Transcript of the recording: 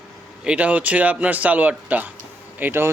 এটা হচ্ছে আপনার সালোয়ারটা, এটা।